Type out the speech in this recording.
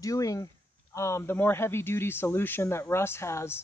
Doing the more heavy duty solution that Russ has.